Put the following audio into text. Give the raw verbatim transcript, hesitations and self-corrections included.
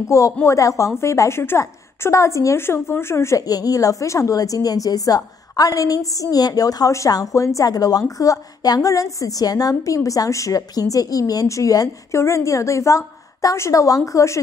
过《末代皇妃白蛇传》，出道几年顺风顺水，演绎了非常多的经典角色。二零零七年，刘涛闪婚嫁给了王珂，两个人此前呢并不相识，凭借一面之缘就认定了对方。当时的王珂是。